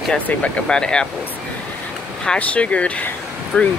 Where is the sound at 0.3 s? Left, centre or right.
Centre.